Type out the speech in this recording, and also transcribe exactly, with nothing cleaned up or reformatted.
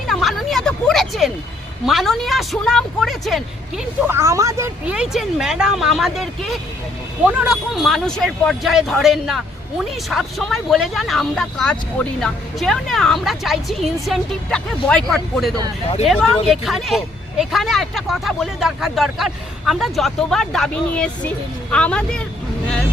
না, মাননীয়া তো করেছেন, মাননীয়া সুনাম করেছেন, কিন্তু আমাদের পিএইচএন ম্যাডাম আমাদেরকে কোনো রকম মানুষের পর্যায়ে ধরেন না। উনি সব সময় বলে যান আমরা কাজ করি না। সেজন্য আমরা চাইছি ইনসেন্টিভটাকে বয়কট করে দেবো। এবং এখানে এখানে একটা কথা বলে দরকার দরকার আমরা যতবার দাবি নিয়ে এসেছি আমাদের।